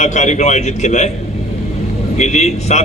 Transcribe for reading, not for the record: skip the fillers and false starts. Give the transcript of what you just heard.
कार्यक्रम आयोजित केला आहे. गेली 7